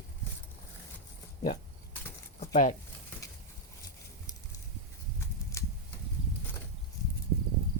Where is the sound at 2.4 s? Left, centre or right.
Left.